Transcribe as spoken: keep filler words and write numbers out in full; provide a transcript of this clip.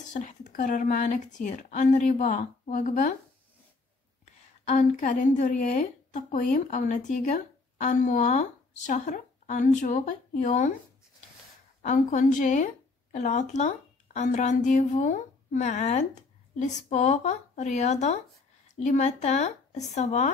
عشان هتتكرر معانا كتير. Un repas وجبة، un calendrier تقويم أو نتيجة، un mois شهر، un jour يوم، un congé العطلة، un rendez-vous ميعاد، le sport رياضة، le matin الصباح.